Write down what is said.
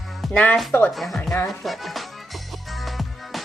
หน้าสดนะคะ หน้าสด